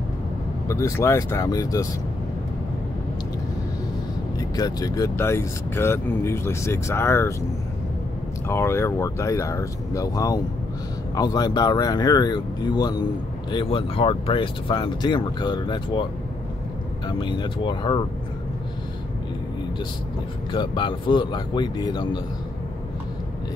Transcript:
But this last time, it just, you cut you a good day's cutting, usually 6 hours, and hardly ever worked 8 hours, and go home. I was thinking about around here, it wasn't hard pressed to find a timber cutter. That's what, I mean, that's what hurt. You just, if you cut by the foot like we did on the,